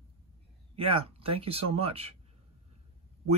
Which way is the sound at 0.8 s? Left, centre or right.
Centre.